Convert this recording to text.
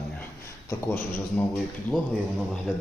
Також вже з новою підлогою воно виглядає.